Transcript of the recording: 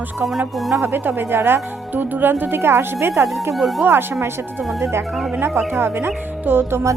মনস্কামনা পূর্ণ হবে। তবে যারা দূর দূরান্ত থেকে আসবে তাদেরকে বলবো আশা মায়ের সাথে তোমাদের দেখা হবে না, কথা হবে না। তো তোমাদের।